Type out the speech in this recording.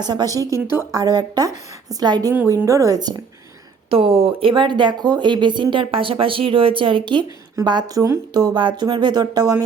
পাশাপাশি কিন্তু আরও একটা স্লাইডিং উইন্ডো রয়েছে। তো এবার দেখো এই বেসিনটার পাশাপাশি রয়েছে আর কি বাথরুম। তো বাথরুমের ভেতরটাও আমি